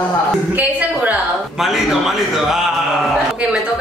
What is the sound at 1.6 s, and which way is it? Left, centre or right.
A man's voice, centre.